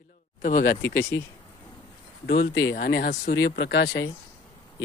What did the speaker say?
तर बघा ती कशी डोलते आणि हा सूर्यप्रकाश आहे.